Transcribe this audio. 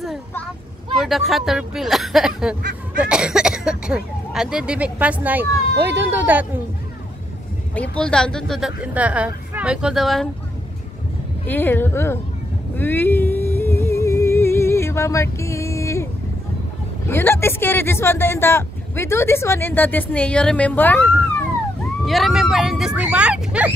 For the caterpillar. And then they make past 9. Oh, don't do that. You pull down. Don't do that in the, what you call the one? Here. Wee, Mama Marky. You're not scary this one in the, we do this one in the Disney. You remember? You remember in Disney Park?